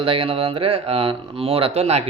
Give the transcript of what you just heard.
ಏನದ ಅಂದರೆ 3 ಅಥವಾ 4.